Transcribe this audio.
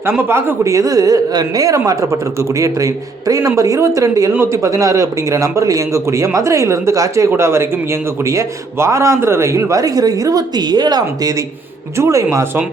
நம்ம பார்க்கக்கூடியது நேரம் மாற்றப்பட்டிருக்கக்கூடிய ட்ரெயின் நம்பர் 22716 அப்படிங்கிற நம்பரில் இயங்கக்கூடிய மதுரையிலிருந்து காச்சிகுடா வரைக்கும் இயங்கக்கூடிய வாராந்திர ரயில் வருகிற 27ஆம் தேதி ஜூலை மாதம்.